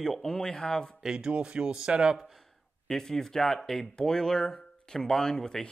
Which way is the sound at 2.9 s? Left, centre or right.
Centre.